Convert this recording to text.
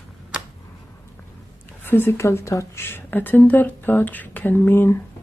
Physical touch. A tender touch can mean.